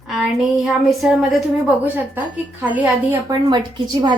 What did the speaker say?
आणि ह्या मिसळमध्ये तुम्ही बघू शकता की खाली आधी आपण मटकीची भाजी.